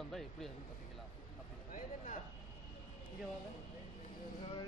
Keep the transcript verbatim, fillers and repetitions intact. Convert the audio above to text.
வந்தால் எப்படி அதுன்னு தப்பிக்கலாம் அப்படின்னு. இங்கே வாங்க.